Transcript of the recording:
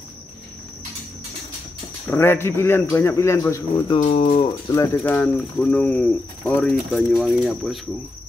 Ready pilihan, banyak pilihan bosku untuk tledekan Gunung Ori Banyuwanginya bosku.